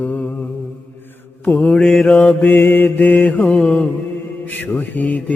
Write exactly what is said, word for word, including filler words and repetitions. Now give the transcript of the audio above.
পড়ে রবে দেহ শহীদ।